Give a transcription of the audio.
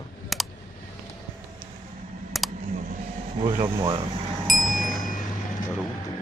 Ну, вигляд має.